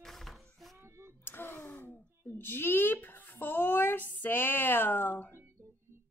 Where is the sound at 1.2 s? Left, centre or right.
Left.